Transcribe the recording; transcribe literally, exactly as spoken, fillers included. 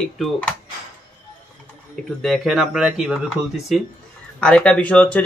একটু একটু দেখেন আপনারা কিভাবে খুলতেছি। আরেকটা বিষয় হচ্ছে।